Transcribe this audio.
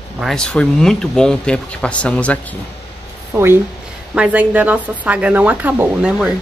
Mas foi muito bom o tempo que passamos aqui. Foi. Mas ainda a nossa saga não acabou, né, amor?